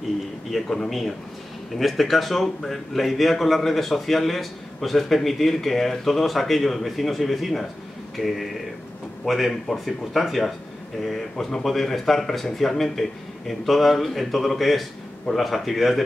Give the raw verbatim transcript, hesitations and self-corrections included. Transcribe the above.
Y, y economía. En este caso, la idea con las redes sociales pues es permitir que todos aquellos vecinos y vecinas que pueden, por circunstancias, eh, pues no poder estar presencialmente en, toda, en todo lo que es pues las actividades de